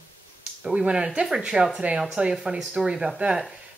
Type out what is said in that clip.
But we went on a different trail today, and I'll tell you a funny story about that.